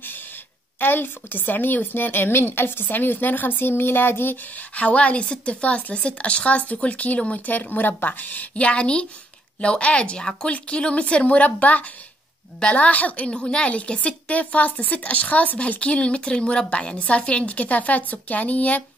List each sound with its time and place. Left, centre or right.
0.7 s a woman's voice: left
4.6 s a woman's voice: left